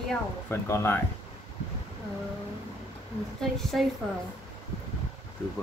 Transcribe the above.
Phần còn lại. Safer. Từ vựng.